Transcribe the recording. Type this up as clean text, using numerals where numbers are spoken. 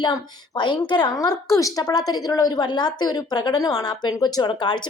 ഭയങ്കര ആർക്കും ഇഷ്ടപ്പെടാത്ത രീതിയിലുള്ള ഒരു വല്ലാത്ത ഒരു പ്രകടനമാണ് ആ പെൺകൊച്ചു അവിടെ കാഴ്ച.